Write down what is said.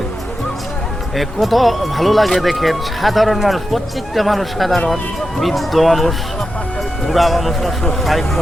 কত ভালো লাগে দেখেন, সাধারণ মানুষ, প্রত্যেকটা মানুষ সাধারণ, বৃদ্ধ মানুষ, বুড়া মানুষ, অসহায়।